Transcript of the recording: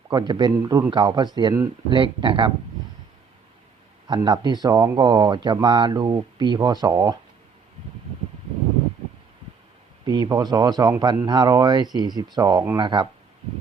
ก็จะเป็นรุ่นเก่าพระเศียรเล็กนะครับ อันดับที่สองก็จะมาดูปีพศ 2542 นะครับ